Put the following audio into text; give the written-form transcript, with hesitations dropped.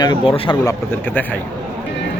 আগে বড় সারগুলো আপনাদেরকে দেখাই।